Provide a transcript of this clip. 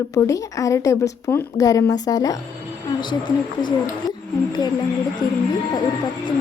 പൊടി, അര table spoon garam masala, ആവശ്യത്തിന് ഉപ്പ് ചേർത്ത് നമുക്ക് എല്ലാം കൂടി തിരുമ്പി ഒരു 10.